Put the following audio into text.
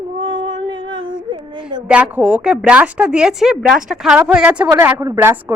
দেখো ওকে ব্রাশটা দিয়েছি, ব্রাশটা খারাপ হয়ে গেছে বলে এখন ব্রাশ।